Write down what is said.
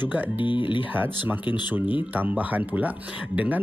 Juga dilihat semakin sunyi, tambahan pula dengan